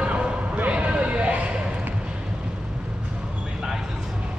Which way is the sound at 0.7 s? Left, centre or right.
Right.